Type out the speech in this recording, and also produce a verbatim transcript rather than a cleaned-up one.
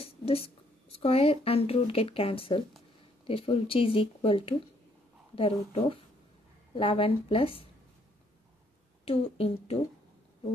This square and root get cancelled. Therefore, which is equal to the root of eleven plus two into root.